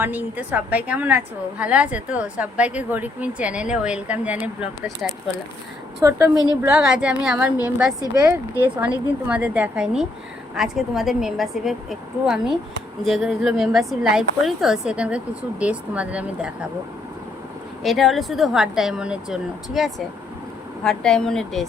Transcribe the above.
Morning. তো সবাই কেমন আছো? ভালো আছো তো? সবাইকে গৌরী কুইন চ্যানেলে welcome জানিয়ে ব্লগটা স্টার্ট করলাম। ছোট্ট মিনি ব্লগ। আজ আমি আমার মেম্বারশিপের ড্রেস অনেকদিন তোমাদের দেখাইনি, আজকে তোমাদের মেম্বারশিপের একটু আমি যেগুলো মেম্বারশিপ লাইভ করি তো সেখানকার কিছু ড্রেস তোমাদের আমি দেখাবো। এটা হলো শুধু হট ডায়মন্ডের জন্য, ঠিক আছে? হট ডায়মন্ডের ড্রেস।